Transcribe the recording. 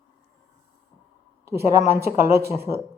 చూసారా, మంచి కలర్ వచ్చింది.